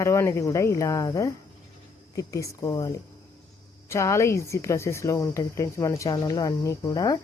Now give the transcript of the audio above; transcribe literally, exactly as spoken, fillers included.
కరువు అనేది కూడా ఇలాగా తిప్పేసుకోవాలి. చాలా ఈజీ ప్రాసెస్లో ఉంటుంది ఫ్రెండ్స్ మన ఛానల్లో అన్నీ కూడా.